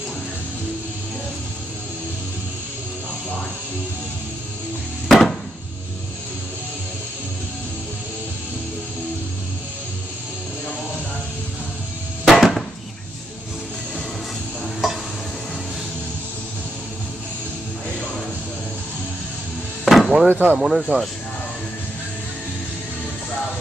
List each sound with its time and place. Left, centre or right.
5.0 s chopping: centre
12.3 s a sound: centre
19.8 s chop: centre
20.2 s speech: right
20.5 s speech: centre